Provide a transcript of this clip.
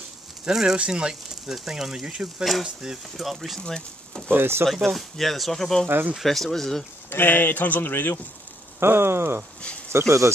Has anybody else seen like the thing on the YouTube videos they've put up recently? What? The soccer ball? Yeah, the soccer ball. I haven't pressed it, what is it? It turns on the radio. Oh, so that's what it does.